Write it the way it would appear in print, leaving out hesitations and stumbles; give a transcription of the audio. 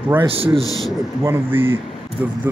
Prices at one of the